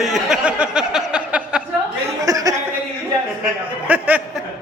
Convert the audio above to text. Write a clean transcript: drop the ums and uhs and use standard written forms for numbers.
જેની ઉંમર થાય તેની વિચાર.